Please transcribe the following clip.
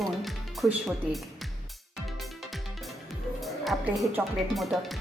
खुश होतील. आपले हे चॉकलेट मोदक.